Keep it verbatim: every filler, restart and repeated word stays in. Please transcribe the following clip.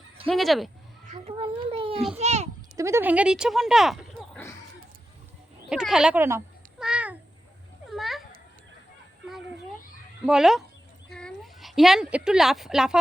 ভেঙে যাবে। তুমি তো ভেঙে দিচ্ছ ফোনটা। একটু খেলা করে নাও। বলো ইহান, একটু লাফ লাফা।